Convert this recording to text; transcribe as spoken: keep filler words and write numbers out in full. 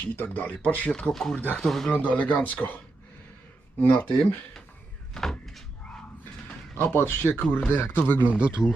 I tak dalej. Patrzcie tylko, kurde, jak to wygląda elegancko na tym. A patrzcie, kurde, jak to wygląda tu.